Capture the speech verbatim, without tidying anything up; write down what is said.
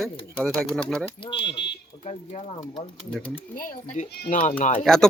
সাথে থাকবেন আপনারা। দেখুন না না। এত।